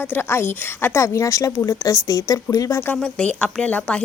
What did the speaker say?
मात्र आई आता अविनाशला बोलत असते. तर पुढील भागामध्ये आपल्याला पाहायला.